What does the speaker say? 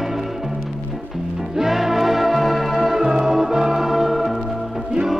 Yellow bird, you.